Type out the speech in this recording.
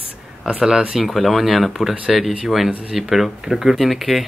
Hasta las 5 de la mañana, puras series y vainas así, pero creo que uno tiene que